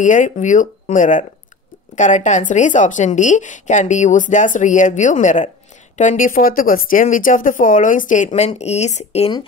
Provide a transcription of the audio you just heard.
Rear view mirror. Correct answer is option D, can be used as rear view mirror. 24th question, which of the following statement is in